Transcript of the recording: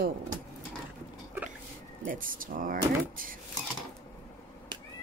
So, let's start.